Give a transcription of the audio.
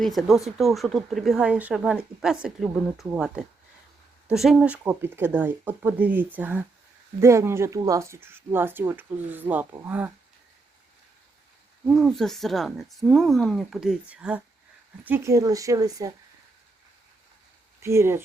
Дивіться, досить того, що тут прибігає ще в мене і песик любить ночувати, то ще й Мишко підкидає. От подивіться, га? Де він же ту ластівочку злапав, га? Ну, засранець, ну, гамня, подивіться, га? А тільки лишилися піря.